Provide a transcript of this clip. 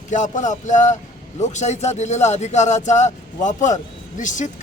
की आपण आपल्या लोकशाहीचा दिलेला अधिकाराचा वापर निश्चित.